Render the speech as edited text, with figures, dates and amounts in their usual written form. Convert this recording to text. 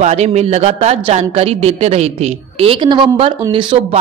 बारे में लगातार जानकारी देते रहे थे। 1 नवंबर 1992